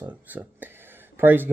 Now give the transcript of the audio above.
So praise God.